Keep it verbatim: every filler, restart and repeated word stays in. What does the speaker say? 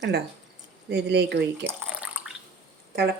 കണ്ടോ, ഇത് ഇതിലേക്ക് ഒഴിക്കാം. തിള.